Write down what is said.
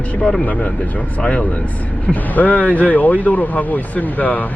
T 발음 나면 안 되죠. Silence. 네, 이제 여의도로 가고 있습니다.